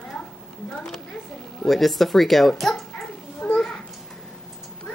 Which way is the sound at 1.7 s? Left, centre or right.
Centre.